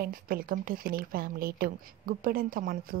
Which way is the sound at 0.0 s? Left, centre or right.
Right.